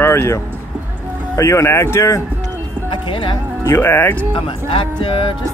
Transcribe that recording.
Are you? Are you an actor? I can act. You act? I'm an actor, just